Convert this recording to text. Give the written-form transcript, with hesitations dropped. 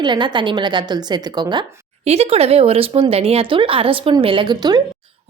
இல்லைன்னா தனி மிளகாத்தூள் சேர்த்துக்கோங்க. இது கூடவே 1 ஸ்பூன் தனியாத்தூள், அரை ஸ்பூன் மிளகுத்தூள்,